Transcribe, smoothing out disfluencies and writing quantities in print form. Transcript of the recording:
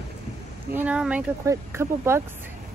You know, make a quick couple bucks.